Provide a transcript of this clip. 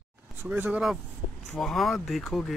So guys अगर आप वहाँ देखोगे।